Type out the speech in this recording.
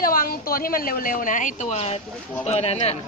ระวังตัวที่มันเร็วๆนะไอตัวนั้นอ่ะ